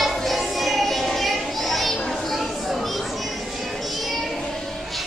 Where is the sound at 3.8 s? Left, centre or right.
Centre.